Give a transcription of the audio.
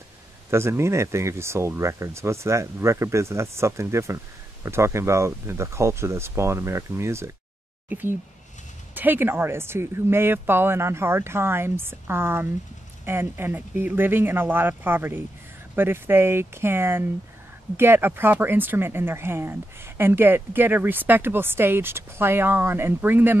Doesn't mean anything if you sold records. What's that record business? That's something different. We're talking about the culture that spawned American music. If you take an artist who may have fallen on hard times and be living in a lot of poverty, but if they can get a proper instrument in their hand and get a respectable stage to play on and bring them